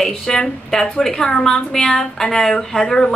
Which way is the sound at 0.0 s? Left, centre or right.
Centre.